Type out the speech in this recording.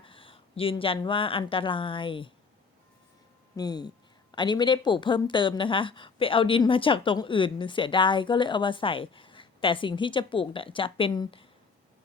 ยืนยันว่าอันตราย นี่ อันนี้ไม่ได้ปลูกเพิ่มเติมนะคะ ไปเอาดินมาจากตรงอื่นเสียดายก็เลยเอามาใส่ แต่สิ่งที่จะปลูกเนี่ยจะเป็น